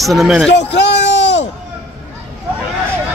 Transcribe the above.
Than a minute. Go, Kyle!